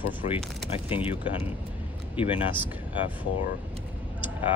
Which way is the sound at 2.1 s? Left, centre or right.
Centre.